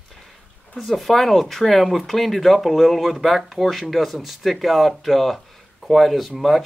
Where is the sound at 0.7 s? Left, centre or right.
Centre.